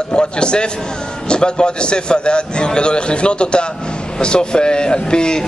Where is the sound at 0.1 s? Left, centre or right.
Left.